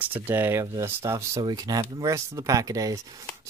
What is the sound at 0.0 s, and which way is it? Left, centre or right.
Speech, right.